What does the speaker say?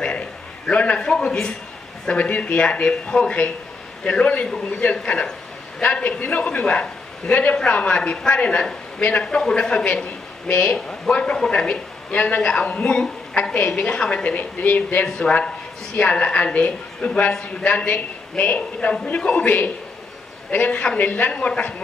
Loolu nag foo ko gis, ça veut dire qu'il y a des progrès, te loolu lañ bëgg mu jël kanam. Dantec dina ubbiwaat, redéploiement bi pare na, mais nag toxu dafa metti, mais booy toxu tamit yal na nga am muñ ak tey bi nga xamante ne dañuy dellusiwaat su si Yàlla àndee ubbiwaat suñu Dantec. Mais itam bu ñu ko ubbee, da ngeen xam ne lan moo tax.